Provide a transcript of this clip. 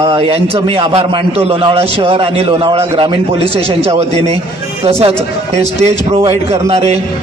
यांचं मी आभार मानतो लोणावळा शहर आणि लोणावळा ग्रामीण पोलीस स्टेशनच्या वतीने. तसंच हे स्टेज प्रोव्हाइड करणारे.